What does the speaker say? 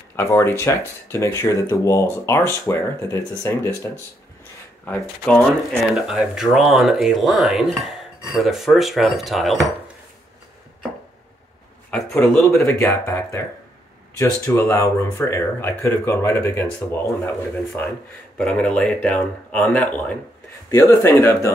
I've already checked to make sure that the walls are square, that it's the same distance. I've gone and I've drawn a line for the first round of tile. I've put a little bit of a gap back there just to allow room for error. I could have gone right up against the wall and that would have been fine, but I'm going to lay it down on that line. The other thing that I've done